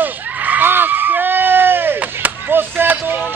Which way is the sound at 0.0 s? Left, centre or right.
Right.